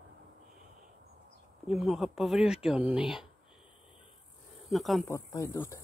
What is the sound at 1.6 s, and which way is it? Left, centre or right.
Speech, centre.